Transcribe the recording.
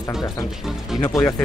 Bastante, bastante. Y no podía hacer